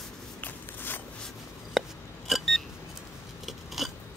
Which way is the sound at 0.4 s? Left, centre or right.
Left.